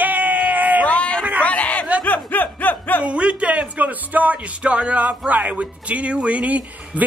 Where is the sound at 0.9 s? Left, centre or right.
Left.